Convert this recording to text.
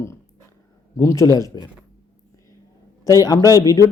ঘুম চলে আসবে। তাই আমরা এই ভিডিও।